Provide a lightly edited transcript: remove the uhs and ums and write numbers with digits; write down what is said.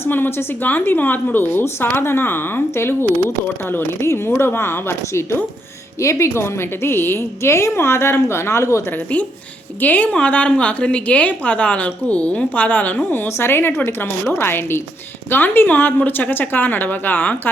మనం వచ్చేసి గాంధీ మహాత్ముడు సాధన తెలుగు తోటలోనిది మూడవ వర్క్షీటు ఏపీ గవర్నమెంట్ది. గేయం ఆధారంగా నాలుగవ తరగతి గేయం ఆధారంగా క్రింది గేయ పాదాలను సరైనటువంటి క్రమంలో రాయండి. గాంధీ మహాత్ముడు చకచకా నడవగా.